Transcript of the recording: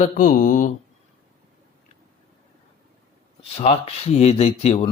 సాక్షి ఏదైతే